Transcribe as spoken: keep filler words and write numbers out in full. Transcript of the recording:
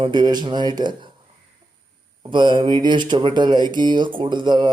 മോട്ടിവേഷനായിട്ട്. അപ്പോൾ വീഡിയോ ഇഷ്ടപ്പെട്ടാൽ ലൈക്ക് ചെയ്യുക. കൂടുതൽ.